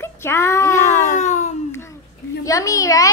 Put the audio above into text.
Good job. Yum. Yummy, right?